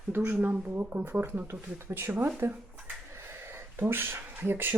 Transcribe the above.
Дуже нам було комфортно тут відпочивати. Тож, якщо